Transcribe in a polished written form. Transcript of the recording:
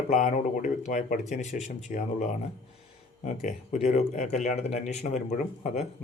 പ്ലാനോടുകൂടി വ്യക്തമായി പഠിച്ചതിന് ശേഷം ചെയ്യാന്നുള്ളതാണ്. ഓക്കെ, പുതിയൊരു കല്യാണത്തിന്റെ അന്വേഷണം വരുമ്പോഴും അത്.